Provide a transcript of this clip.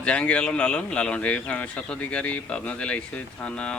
জাহাঙ্গীর আলম লালন, লালন dairy ফার্মের স্বত্বাধিকারী, পাবনা জেলা ঈশ্বরদী থানা।